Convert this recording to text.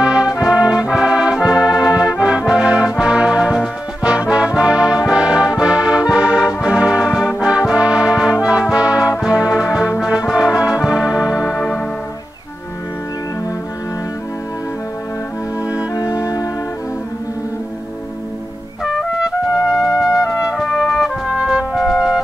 (no speech)